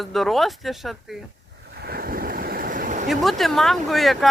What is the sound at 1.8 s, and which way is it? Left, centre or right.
Waves, right.